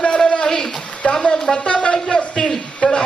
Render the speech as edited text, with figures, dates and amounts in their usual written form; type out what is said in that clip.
नाही. त्यामुळे मतं पाहिजे असतील तर.